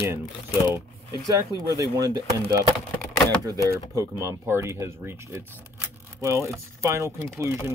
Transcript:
So exactly where they wanted to end up after their Pokemon party has reached its, well, its final conclusion.